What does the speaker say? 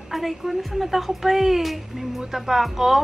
Aray ko, nasa mata ko pa eh. May muta pa ako.